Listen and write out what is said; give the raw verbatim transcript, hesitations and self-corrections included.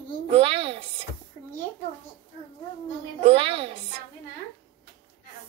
Glass. ตรงนี้ตรงนี้ตรงนี้ Glass. ตามด้วยนะอ่ะ